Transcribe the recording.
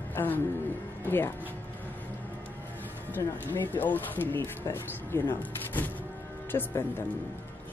Yeah, I don't know, maybe old belief, but you know, just burn them.